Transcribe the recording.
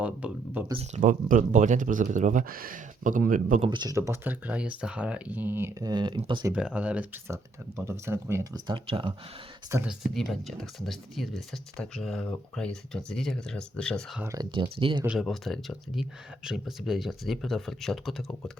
Bo warianty bezwiatrowe mogą być też do Buster, Cry, Sahara i Impossible, ale bez przesady, tak, bo do wycenego wariantu wystarczy, a Standard CD będzie, tak, Standard CD jest wystarczy, także Ukraina Edition CD, tak, że Sahara Edition CD, tak, że Buster Edition CD, że Impossible Edition CD, prawda, w środku tego układka.